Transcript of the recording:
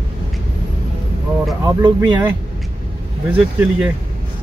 और आप लोग भी आएँ विज़िट के लिए।